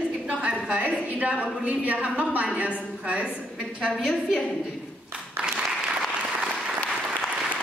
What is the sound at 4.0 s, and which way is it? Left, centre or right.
Speech, centre.